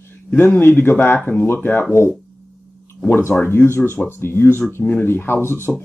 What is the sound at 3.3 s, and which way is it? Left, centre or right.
Speech, left.